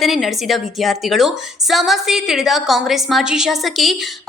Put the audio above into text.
ನಡೆಸಿದ ವಿದ್ಯಾರ್ಥಿಗಳು ಸಮಸ್ಯೆ ತಿಳಿದ ಕಾಂಗ್ರೆಸ್ ಮಾಜಿ ಶಾಸಕಿ.